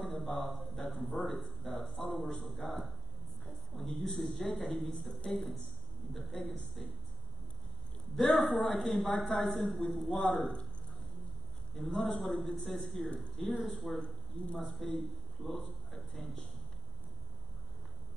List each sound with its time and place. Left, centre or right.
0.0 s a man's voice: centre
3.4 s a sound: centre
4.2 s a man's voice: centre
8.2 s a man's voice: centre
9.0 s a man's voice: centre
11.7 s a man's voice: centre
13.0 s speech: left
13.7 s a man's voice: centre
13.9 s speech: left
14.6 s a man's voice: centre